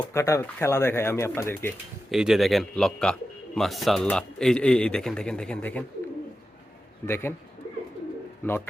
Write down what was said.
লক্কাটার খেলা দেখাই আমি আপনাদেরকে। এই যে দেখেন লক্কা, মাশাআল্লাহ। এই এই এই দেখেন দেখেন দেখেন দেখেন দেখেন নট.